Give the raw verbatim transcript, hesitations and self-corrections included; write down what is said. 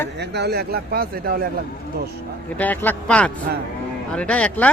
একটা হলে এক লাখ পাঁচ, এটা হলে এক লাখ দশ। এটা এক লাখ পাঁচ। হ্যাঁ। আর এটা এক লাখ।